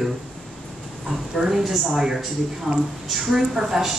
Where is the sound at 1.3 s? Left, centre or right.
Centre.